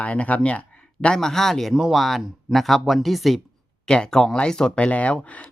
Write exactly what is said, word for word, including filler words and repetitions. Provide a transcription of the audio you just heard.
นะครับเนี่ยได้มา ห้า เหรียญเมื่อวานนะครับ วันที่ สิบ แกะกล่องไลฟ์สดไปแล้ว